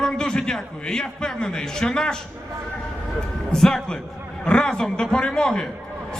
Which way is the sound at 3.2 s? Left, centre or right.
Centre.